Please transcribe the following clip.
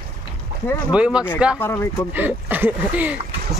Boy Max ka? Para may content.